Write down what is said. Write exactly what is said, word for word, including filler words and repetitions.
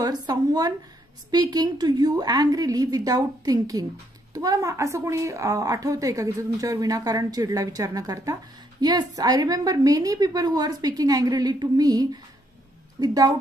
Someone speaking to you angrily without thinking? तुम्हाला मा- असं कोणी अ, आठवतंय का की जो तुमच्यावर विनाकारण चिडला विचार न करता? Yes, I remember many people who are speaking angrily to me without.